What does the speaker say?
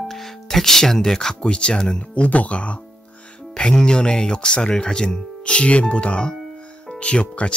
택시 한 대 갖고 있지 않은 우버가 100년의 역사를 가진 GM보다 기업 가치.